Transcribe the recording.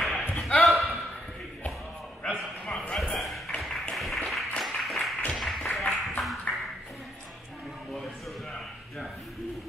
Out! Wrestle, come on, right back. Down.